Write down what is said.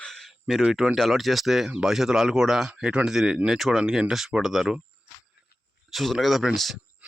మీరు ఇటువంటి అలవాటు చేస్తే భవిష్యత్తులో వాళ్ళు కూడా ఇటువంటిది నేర్చుకోవడానికి ఇంట్రెస్ట్ పడతారు. చూస్తున్నారు కదా ఫ్రెండ్స్.